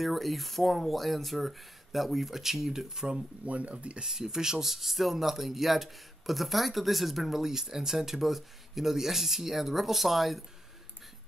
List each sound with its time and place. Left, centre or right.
0.0 s speech: centre
3.4 s speech: right
4.0 s speech: centre